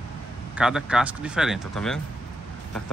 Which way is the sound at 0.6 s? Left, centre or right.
Centre.